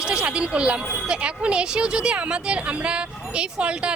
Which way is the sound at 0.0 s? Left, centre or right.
Centre.